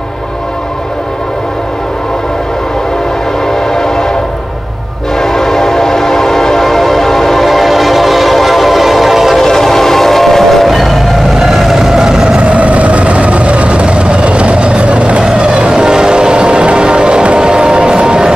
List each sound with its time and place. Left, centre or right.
3.4 s train: centre
5.2 s train: centre
9.5 s train: centre
11.3 s vehicle: centre
12.4 s vehicle: right; by 18.3 s centre